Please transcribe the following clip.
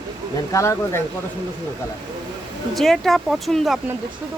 দেন কালারগুলো দেখেন কত সুন্দর সুন্দর কালার। যেটা পছন্দ আপনাদের শুধু।